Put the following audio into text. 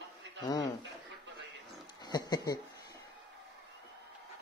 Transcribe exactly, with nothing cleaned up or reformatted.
हम्म।